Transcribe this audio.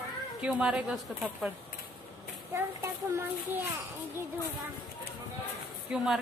क्यों मारेगा उसको थप्पड़? जब तक मांगी दूंगा। क्यों मार?